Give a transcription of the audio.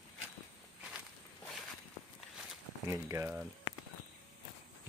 Ini kan.